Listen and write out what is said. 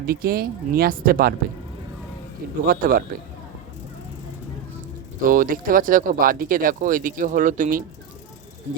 দিকে নিয়ে আসতে পারবে, ঢোকাতে পারবে। তো দেখতে পাচ্ছ, দেখো বাঁদিকে দেখো, এদিকে হলো তুমি।